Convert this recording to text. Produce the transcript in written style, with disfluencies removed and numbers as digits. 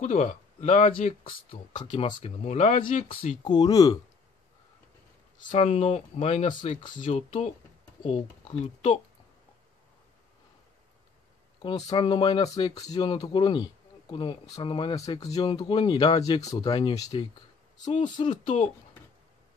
こでは large X と書きますけども、large X イコール3のマイナス x 乗と置くと、この3のマイナス x 乗のところに、この3のマイナス x 乗のところに large X を代入していく。そうすると、